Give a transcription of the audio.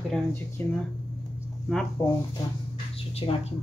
Grande aqui na ponta. Deixa eu tirar aqui um